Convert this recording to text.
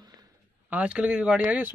आजकल की जो गाड़ी आ गई।